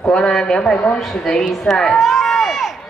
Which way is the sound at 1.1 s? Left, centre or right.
Centre.